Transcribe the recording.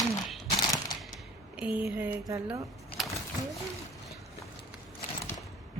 এই হয়ে গেল।